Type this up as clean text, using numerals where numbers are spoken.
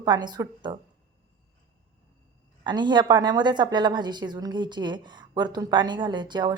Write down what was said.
पाणी सुटतं आणि ह्या पाण्यामध्येच आपल्याला भाजी शिजवून घ्यायची आहे. वरतून पाणी घालायची आवश्यकता.